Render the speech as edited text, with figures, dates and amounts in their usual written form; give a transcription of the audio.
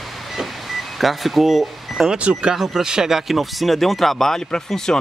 O carro ficou... Antes o carro, para chegar aqui na oficina, deu um trabalho para funcionar.